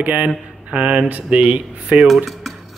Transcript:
Again, and the field.